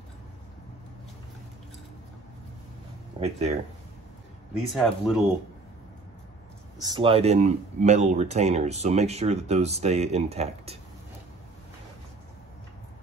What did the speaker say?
Right there. These have little slide-in metal retainers, so make sure that those stay intact.